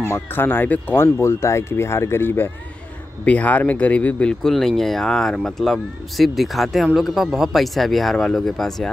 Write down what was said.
मक्खन आए। कौन बोलता है कि बिहार गरीब है? बिहार में गरीबी बिल्कुल नहीं है यार। मतलब सिर्फ दिखाते हैं हम लोग के पास बहुत पैसा है बिहार वालों के पास यार।